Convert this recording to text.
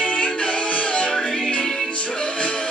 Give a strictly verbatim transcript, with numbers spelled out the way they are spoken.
The.